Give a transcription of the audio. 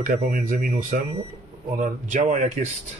Pomiędzy minusem. Ona działa, jak jest.